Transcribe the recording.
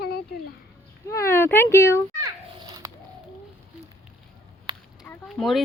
Thank you.